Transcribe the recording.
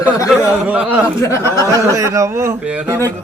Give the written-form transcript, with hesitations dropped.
Gago ka. Ay, na mo. Pera.